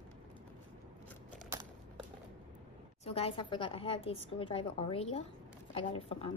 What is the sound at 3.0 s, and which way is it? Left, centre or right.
A woman's voice, centre.